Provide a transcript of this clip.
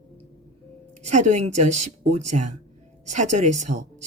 사도행전 15장 4절에서